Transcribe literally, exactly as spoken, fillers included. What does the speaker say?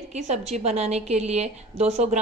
की सब्जी बनाने के लिए दो सौ ग्राम।